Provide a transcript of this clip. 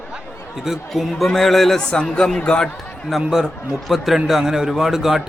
ഇത് കുംഭമേളയിലെ സംഗം ഘാട്ട് നമ്പർ 32. അങ്ങനെ ഒരുപാട് ഘാട്ട്.